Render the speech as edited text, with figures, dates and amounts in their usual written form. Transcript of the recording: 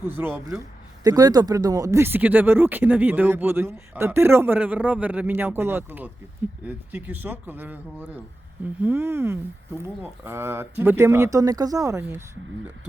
Зроблю. Ти коли то придумав? Десь які у тебе руки на відео Коли я будуть. Та ти ровер міняв колодки. Колодки. Тільки що, коли говорив. Угу. Тому тільки Бо ти мені так. то не казав раніше.